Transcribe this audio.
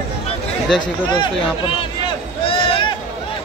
देख सकते हो दोस्तों यहाँ पर।